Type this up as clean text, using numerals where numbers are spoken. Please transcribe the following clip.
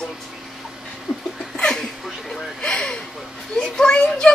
He's playing.